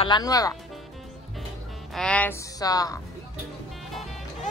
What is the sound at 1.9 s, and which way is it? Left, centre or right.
A child's voice, centre.